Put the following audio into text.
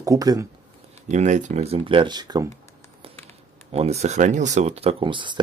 Куплен именно этим экземплярчиком. Он и сохранился вот в таком состоянии.